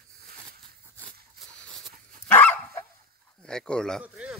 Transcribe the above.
Eccolo là.